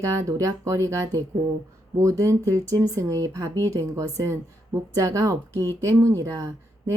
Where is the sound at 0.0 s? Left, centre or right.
Right.